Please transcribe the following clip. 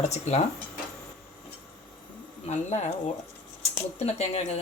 உடச்சிக்கலாம். நல்லா முத்தின தேங்காய்ங்கிறது.